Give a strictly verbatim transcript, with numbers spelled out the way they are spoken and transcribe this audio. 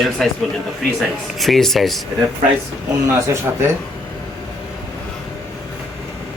Size পর্যন্ত, free size. Free size. এটা price অন্য আছে সাথে।